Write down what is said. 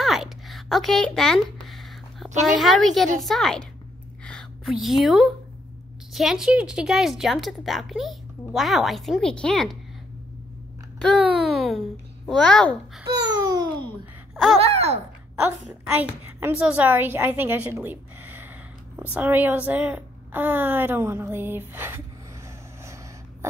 Okay, then. But how do we get inside? You? Can't you guys jump to the balcony? Wow, I think we can. Boom. Whoa. Boom. Oh. Whoa. Oh, I'm so sorry. I think I should leave. I'm sorry I was there. I don't want to leave.